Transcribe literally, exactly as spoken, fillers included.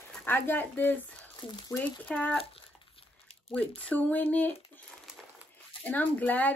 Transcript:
I got this wig cap with two in it, and I'm glad.